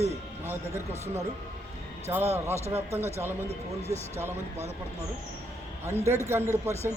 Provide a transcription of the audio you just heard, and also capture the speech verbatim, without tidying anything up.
మా దగ్గరికి వస్తున్నారు. చాలా రాష్ట్ర వ్యాప్తంగా చాలామంది ఫోన్లు చేసి చాలామంది బాధపడుతున్నారు. హండ్రెడ్కి హండ్రెడ్ పర్సెంట్.